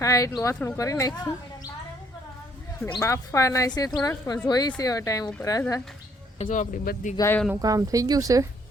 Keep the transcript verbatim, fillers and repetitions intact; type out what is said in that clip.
હા, એટલું આથણું કરી નાખ્યું ને બાફવાના છે થોડાક, પણ જોઈ છે હવે ટાઈમ ઉપર આધાર. જો, આપણી બધી ગાયોનું કામ થઈ ગયું છે.